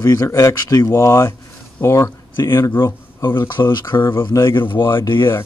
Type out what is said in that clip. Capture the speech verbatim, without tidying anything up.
Either x dy or the integral over the closed curve of negative y dx.